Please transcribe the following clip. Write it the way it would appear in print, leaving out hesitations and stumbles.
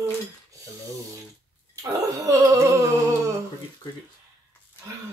Hello. Oh. Cricket, cricket.